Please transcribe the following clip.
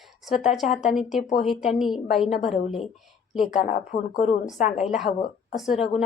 स्वतःच्या हाताने ते पोहे त्यांनी बाईंना भरवले. लेकाला फोन करून सांगायला हवं असं. रघुनाथ.